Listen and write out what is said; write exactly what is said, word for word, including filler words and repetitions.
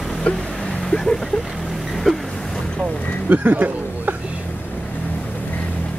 Holy.